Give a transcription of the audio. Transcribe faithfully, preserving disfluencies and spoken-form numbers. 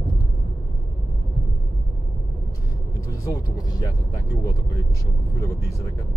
Mint hogy az autókat is gyártották jóval takarékosabb, főleg a dízeleket.